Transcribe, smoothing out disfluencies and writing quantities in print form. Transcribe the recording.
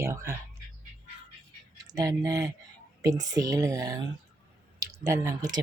ยวค่ะ ด้านหน้าเป็นสีเหลือง ด้านหลังก็จะ